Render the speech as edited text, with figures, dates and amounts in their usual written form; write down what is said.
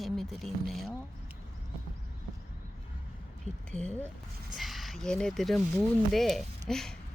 개미들이 있네요. 비트. 자, 얘네들은 무인데.